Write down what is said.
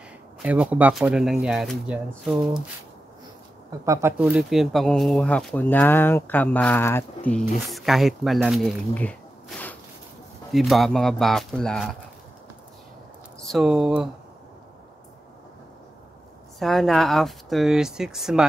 Ewan ko ba kung ano nangyari dyan. So, pagpapatuloy ko yung pangunguha ko ng kamatis kahit malamig. Diba mga bakla? So, sana after 6 months,